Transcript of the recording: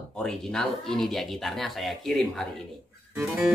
Original. Ini dia gitarnya saya kirim hari ini.